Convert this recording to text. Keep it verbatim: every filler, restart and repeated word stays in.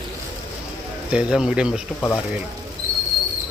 Teja medium best పదహారు వేలు.